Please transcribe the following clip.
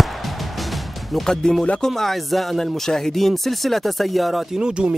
نقدم لكم أعزائنا المشاهدين سلسلة سيارات نجوم.